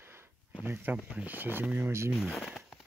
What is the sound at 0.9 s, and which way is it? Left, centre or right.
Speech, right.